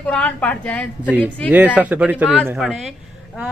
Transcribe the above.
कुरान पढ़ जाएं, ये सबसे बड़ी तालीम है। हाँ।